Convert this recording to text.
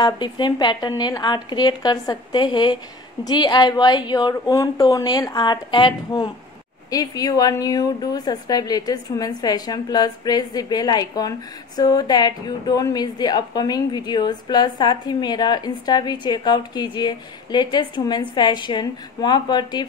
आप different pattern nail art create कर सकते हैं। DIY your own toe nail art at home. If you are new, do subscribe Latest Women's Fashion, plus press the bell icon so that you don't miss the upcoming videos. Plus साथ ही मेरा Insta भी checkout कीजिए, latest women's fashion, वहाँ पर tips।